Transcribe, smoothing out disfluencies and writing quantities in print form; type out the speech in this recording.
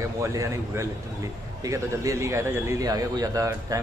Mobile ले जाने की भूल लिटरली, ठीक है। तो जल्दी जल्दी गया था, जल्दी जल्दी आ गया, कोई ज़्यादा टाइम।